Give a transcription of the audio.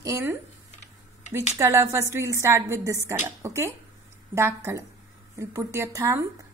In which color? First we will start with this color, okay? Dark color. You'll put your thumb.